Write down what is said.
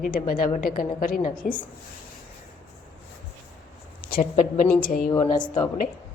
રીતે બધા બટેકાને કરી નાખીશ. ઝટપટ બની જાય એવો નાસ્તો આપણે.